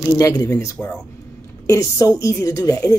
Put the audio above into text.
Be negative in this world. It is so easy to do that. It